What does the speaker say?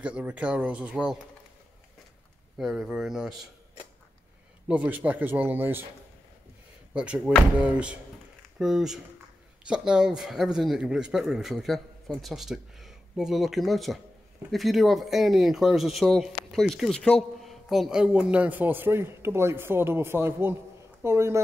Get the Recaros as well. Very, very nice. Lovely spec as well on these. Electric windows, cruise, sat nav, everything that you would expect really for the car. Fantastic. Lovely looking motor. If you do have any inquiries at all, please give us a call on 01943 884551 or email.